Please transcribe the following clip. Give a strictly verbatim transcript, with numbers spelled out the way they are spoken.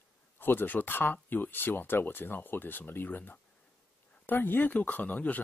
或者说他又希望在我身上获得什么利润呢？当然也有可能就是。